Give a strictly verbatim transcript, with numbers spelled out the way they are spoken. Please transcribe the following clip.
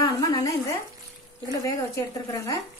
நான் இந்த இதில் வேக வச்சு எடுத்துருக்குறேங்க.